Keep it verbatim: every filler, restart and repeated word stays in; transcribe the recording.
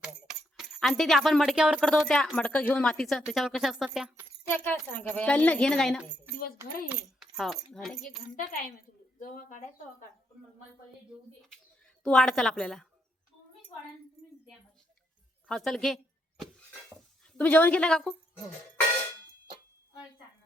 आणि ते ते आपण मडक्यावर करतो, त्या मडकं घेऊन मातीचं, त्याच्यावर कशा असतात त्या? त्या काय सांगा बाई. चल ना, घे ना, जाई ना. दिवसभर हे. हो, झालं. आणि एक घंटा टाइम आहे तुला, जेव्हा काढायचं तेव्हा काढ, पण मग मला पहिले जेवू दे. तू वाढ, चल आपल्याला. तुम्हीच वाढा आणि तुम्हीच द्या मला. हो, चल घे. तुम्ही जेवण केलं काकू? अय, चांगलं.